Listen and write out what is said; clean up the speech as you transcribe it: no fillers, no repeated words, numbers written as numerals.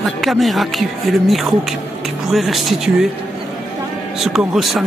La caméra et le micro qui pourraient restituer ce qu'on ressent.